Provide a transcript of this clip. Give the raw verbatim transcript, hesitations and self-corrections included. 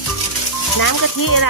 น้ำกะทิ